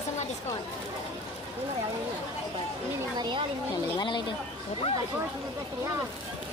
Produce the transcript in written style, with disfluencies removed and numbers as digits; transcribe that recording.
Semua diskon. Ini 5 rial ini. Yang beli mana lagi? Ini bagus, 15 rial.